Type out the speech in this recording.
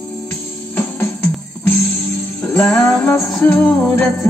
Lama sudah.